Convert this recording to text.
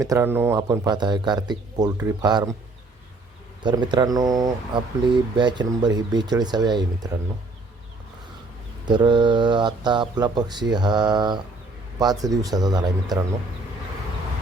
मित्रांनो, आपण पाहत आहे कार्तिक पोल्ट्री फार्म. तर मित्रांनो, आपली बॅच नंबर ही 42वी आहे मित्रांनो. तर आता आपला पक्षी हा 5 दिवसाचा झाला आहे मित्रांनो.